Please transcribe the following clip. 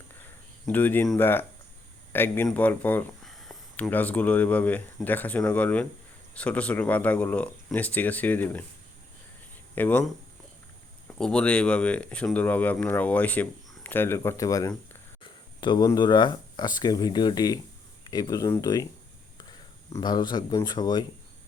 2 দিন বা একদিন পর পর গাছগুলো এভাবে দেখাশোনা করবেন, ছোট ছোট পাতাগুলো নিচ থেকে ছিঁড়ে দিবেন এবং উপরে এভাবে সুন্দরভাবে আপনারা ওয়াই শেপ চাইলে করতে পারেন। তো বন্ধুরা, আজকের ভিডিওটি এই পর্যন্তই। ভালো থাকবেন সবাই।